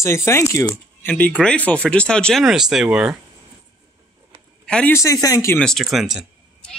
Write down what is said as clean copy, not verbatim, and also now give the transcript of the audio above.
Say thank you and be grateful for just how generous they were. How do you say thank you, Mr. Clinton?